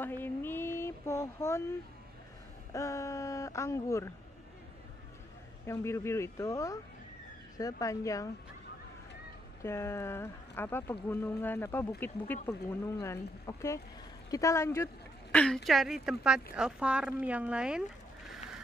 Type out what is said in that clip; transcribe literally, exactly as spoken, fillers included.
Ini pohon uh, anggur yang biru-biru itu sepanjang ya, apa pegunungan, apa bukit-bukit pegunungan. Oke, kita lanjut cari tempat uh, farm yang lain.